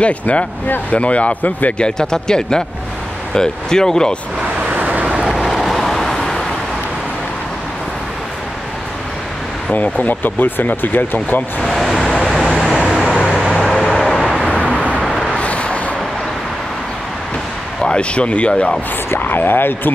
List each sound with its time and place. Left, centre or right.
0.0 s speech: left
1.8 s speech: centre
4.6 s vehicle: right
5.3 s vehicle: centre
9.8 s speech: left
11.6 s vehicle: centre
13.2 s vehicle: centre
13.9 s vehicle: centre
15.0 s vehicle: centre
15.3 s vehicle: left
17.8 s speech: left
19.0 s speech: left